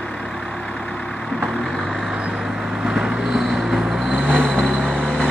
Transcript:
(no speech)